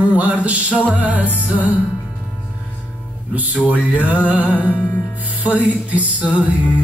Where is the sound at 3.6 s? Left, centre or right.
Right.